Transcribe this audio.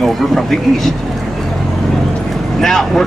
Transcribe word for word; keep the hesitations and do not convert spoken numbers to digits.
Over from the east. Now, we're